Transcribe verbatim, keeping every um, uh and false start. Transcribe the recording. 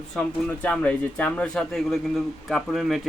সম্পূর্ণ চামড়া, এই যে চামড়ার সাথে এগুলো কিন্তু কাপড়ের মেটেরিয়াল।